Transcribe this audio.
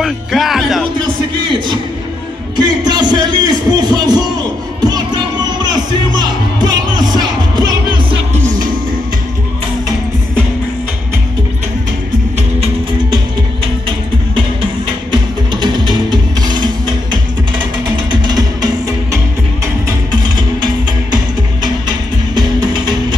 Pancada. A pergunta é a seguinte: quem tá feliz, por favor, bota a mão pra cima, balança, balança.